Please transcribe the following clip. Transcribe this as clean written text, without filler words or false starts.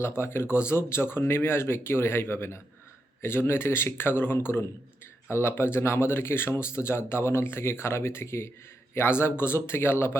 আল্লাহ পাকের গজব যখন নেমে আসবে কেউ রেহাই পাবে না। এই জন্য এ থেকে শিক্ষা গ্রহণ করুন। আল্লাহ পাক যেন আমাদেরকে সমস্ত দাবানল থেকে, খারাপি থেকে, এই আযাব গজব থেকে আল্লাহ পাক।